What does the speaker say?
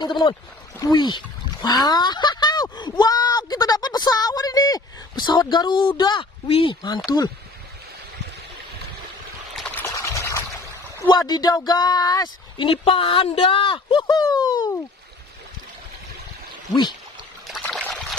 Teman-teman. Wih, wow, wow, kita dapat pesawat ini. Pesawat Garuda. Wih, mantul. Wadidaw guys, ini panda. Wuhu. Wih.